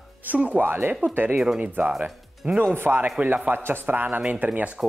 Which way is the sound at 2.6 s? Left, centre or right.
Right.